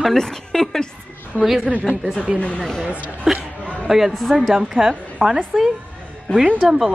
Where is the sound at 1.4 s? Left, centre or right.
Centre.